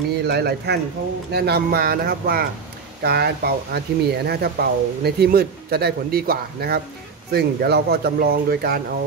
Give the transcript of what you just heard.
มีหลาย ๆ ท่านเขาแนะนำมานะครับว่าการเป่าอาร์ทีเมียนะฮะถ้าเป่าในที่มืดจะได้ผลดีกว่านะครับ ซึ่งเดี๋ยวเราก็จำลองโดยการเอา